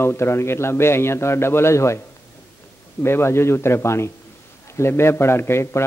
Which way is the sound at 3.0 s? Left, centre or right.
Left.